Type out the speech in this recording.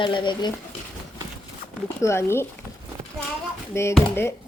ബാഗിൽ ബുക്ക് വാങ്ങി, ബാഗുണ്ട്.